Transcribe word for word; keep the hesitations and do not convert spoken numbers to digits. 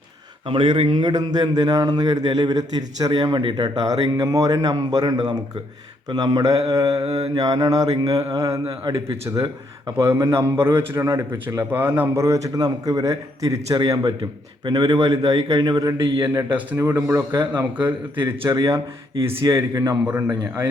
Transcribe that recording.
നമ്മൾ ഈ റിങ് ഇടുന്നത് എന്തിനാണെന്ന് കരുതിയാൽ ഇവരെ തിരിച്ചറിയാൻ വേണ്ടിയിട്ടാട്ടോ. ആ റിങ്ങുമ്പോൾ ഓരോ നമ്പർ ഉണ്ട് നമുക്ക്. ഇപ്പം നമ്മുടെ ഞാനാണ് ആ റിങ് അടിപ്പിച്ചത്. അപ്പോൾ അതുമ്പോൾ നമ്പർ വെച്ചിട്ടാണ് അടിപ്പിച്ചിട്ടുള്ളത്. അപ്പോൾ ആ നമ്പർ വെച്ചിട്ട് നമുക്ക് ഇവരെ തിരിച്ചറിയാൻ പറ്റും. പിന്നെ ഇവർ വലുതായി കഴിഞ്ഞ് ഇവരുടെ D N A ടെസ്റ്റിന് വിടുമ്പോഴൊക്കെ നമുക്ക് തിരിച്ചറിയാൻ ഈസി ആയിരിക്കും നമ്പർ ഉണ്ടെങ്കിൽ.